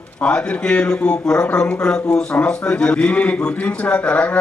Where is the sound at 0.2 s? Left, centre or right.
Left.